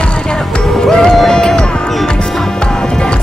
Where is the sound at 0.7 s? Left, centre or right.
Centre.